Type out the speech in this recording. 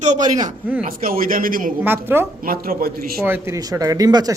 পারি না, আজকে ওই দামে দিব। মাত্র? মাত্র 3500। 3500 টাকা। ডিম বাচ্চা।